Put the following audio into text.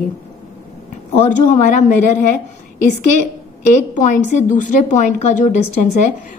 और जो हमारा मिरर है इसके एक पॉइंट से दूसरे पॉइंट का जो डिस्टेंस है।